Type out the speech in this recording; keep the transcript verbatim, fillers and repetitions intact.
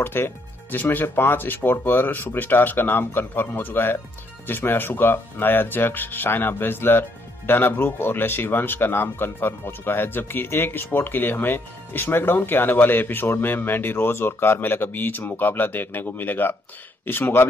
थे, जिसमें से पांच स्पॉट पर सुपरस्टार्स का नाम कंफर्म हो चुका है, जिसमें अशुका, Nia Jax, Shaina Baszler, Dana book और लेसी इवांस का नाम कंफर्म हो चुका है। जबकि एक स्पॉट के लिए हमें स्मैकडाउन के आने वाले एपिसोड में मैंडी रोज और कार्मेला के बीच मुकाबला देखने को मिलेगा। इस मुकाबले।